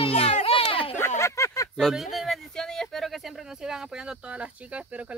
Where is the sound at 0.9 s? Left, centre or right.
Left.